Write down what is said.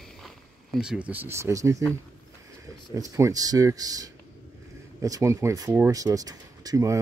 Let me see what this is. Says anything? That's 0.6. That's 1.4, so that's 2 miles.